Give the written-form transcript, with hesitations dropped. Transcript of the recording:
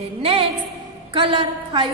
Next, colour five.